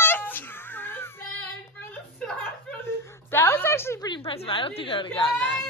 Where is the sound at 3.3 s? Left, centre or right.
Centre.